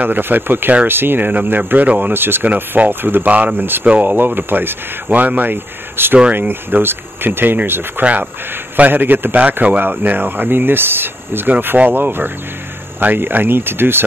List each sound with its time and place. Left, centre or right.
0.0 s speech: right